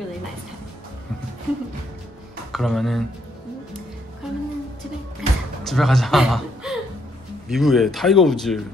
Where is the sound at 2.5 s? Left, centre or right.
Centre.